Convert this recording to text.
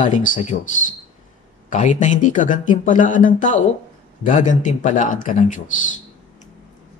Galing sa Diyos. Kahit na hindi ka gantimpalaan ng tao, gagantimpalaan ka ng Diyos.